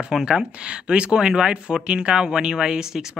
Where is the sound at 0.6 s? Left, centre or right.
Right.